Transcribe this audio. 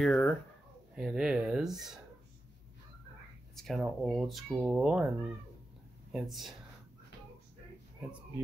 Here it is. It's kind of old school and it's beautiful.